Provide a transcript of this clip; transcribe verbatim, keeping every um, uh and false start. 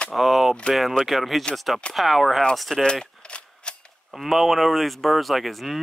Oh, Ben, look at him. He's just a powerhouse today. I'm mowing over these birds like it's